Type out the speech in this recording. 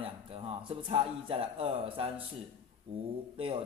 两个哈，是不是差一？再来2、3、4、5、6。